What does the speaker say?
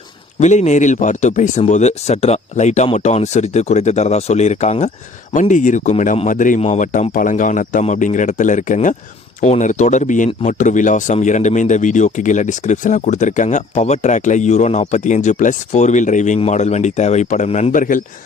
விலை நேரில் பார்த்து பேசும்போது சற்று லைட்டாக மட்டும் அனுசரித்து குறைத்து தரதா சொல்லியிருக்காங்க. வண்டி இருக்கும் இடம் மதுரை மாவட்டம் பழங்காநத்தம் அப்படிங்கிற இடத்துல இருக்குங்க. ஓனர் தொடர்பு எண் மற்றும் விலாசம் இரண்டுமே இந்த வீடியோக்கு கீழே டிஸ்கிரிப்ஷனில் கொடுத்துருக்காங்க. பவர் ட்ராக்ல euro 45 plus 4 wheel driving model வண்டி தேவைப்படும் நண்பர்கள்.